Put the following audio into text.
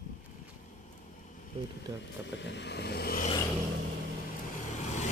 Itu dapat yang banyak.